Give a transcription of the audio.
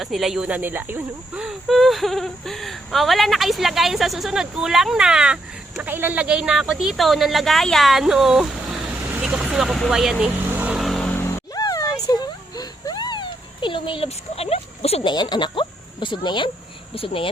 Tapos nilayo na nila. Ayun, oh. Oh, wala na kayo lagayan sa susunod. Kulang na. Nakailan lagay na ako dito ng lagayan. Oh. Hindi ko kasi makukuha yan eh. Loves! Hello, my loves ko. Anak. Busog na yan, anak ko. Busog na yan. Busog na yan.